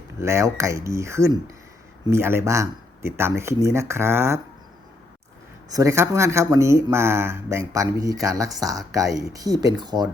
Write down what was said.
แล้วไก่ดีขึ้น มีอะไรบ้าง ติดตามในคลิปนี้นะครับ สวัสดีครับทุกท่านครับวันนี้มาแบ่งปันวิธีการรักษาไก่ที่เป็นคอ